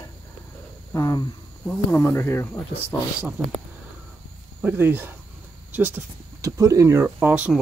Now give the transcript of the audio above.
Well, while I'm under here, I just thought of something. Look at these. Just to put in your arsenal.